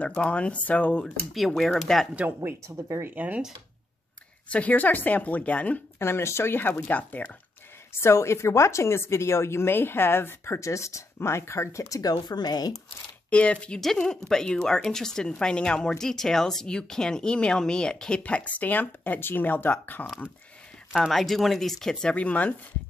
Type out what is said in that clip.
They're gone, so be aware of that and don't wait till the very end. So here's our sample again, and I'm going to show you how we got there. So if you're watching this video, you may have purchased my card kit to go for May. If you didn't, but you are interested in finding out more details, you can email me at kpeckstamp@gmail.com. I do one of these kits every month,